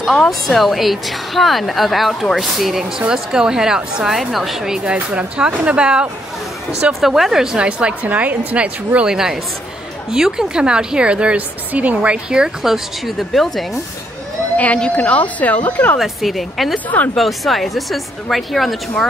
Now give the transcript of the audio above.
Also a ton of outdoor seating. So let's go ahead outside and I'll show you guys what I'm talking about. So if the weather's nice like tonight, and tonight's really nice, you can come out here. There's seating right here close to the building. And you can also look at all that seating. And this is on both sides. This is right here on the